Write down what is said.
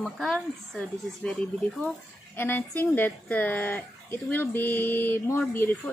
Mekar. So this is very beautiful, and I think that it will be more beautiful.